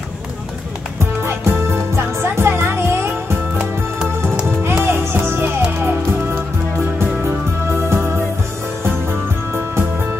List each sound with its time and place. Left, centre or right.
1.2 s music: right
4.8 s music: right